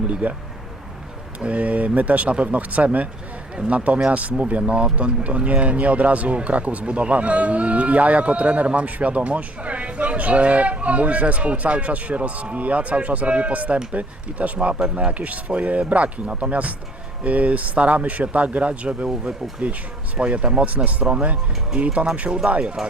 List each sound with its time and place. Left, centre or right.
0.1 s speech: right
1.4 s speech: right